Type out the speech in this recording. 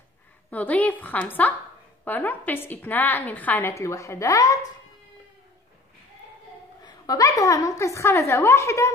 نضيف 5 وننقص 2 من خانة الوحدات، وبعدها ننقص خرزة واحدة.